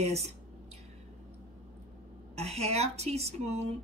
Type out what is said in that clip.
Is a half teaspoon